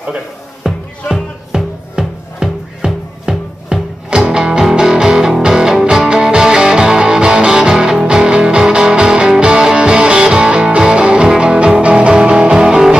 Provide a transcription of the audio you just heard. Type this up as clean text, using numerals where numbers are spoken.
Okay.